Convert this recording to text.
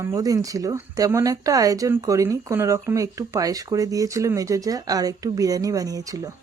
জন্মদিন ছিল, তেমন একটা আয়োজন করিনি, কোনো রকমে একটু পায়েস করে দিয়েছিল মেজো যা, আর একটু বিরিয়ানি বানিয়েছিল।